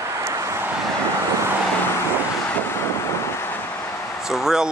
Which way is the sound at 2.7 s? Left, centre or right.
Left.